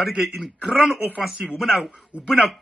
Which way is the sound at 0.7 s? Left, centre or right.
Centre.